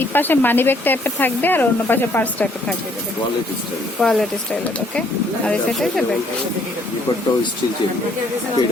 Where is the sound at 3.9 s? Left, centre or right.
Centre.